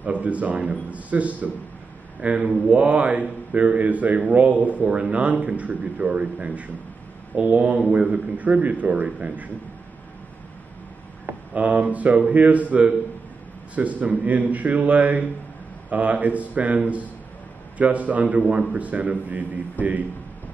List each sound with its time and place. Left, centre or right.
0.0 s a man's voice: right
11.2 s a man's voice: right